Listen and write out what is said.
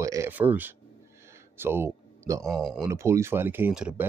At first. So when the police finally came to the back.